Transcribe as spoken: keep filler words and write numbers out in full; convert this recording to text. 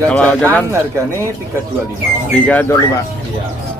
Kalau jantan harganya tiga dua lima. tiga dua lima. Iya.